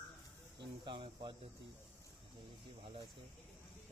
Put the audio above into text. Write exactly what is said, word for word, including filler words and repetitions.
ইনকামের পদ্ধতি ফেসিলিটি ভালো আছে।